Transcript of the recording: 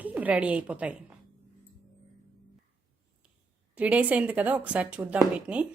Ready అయిపోతాయి. 3 days అయింది కదా, ఒకసారి చూద్దాం వీటిని.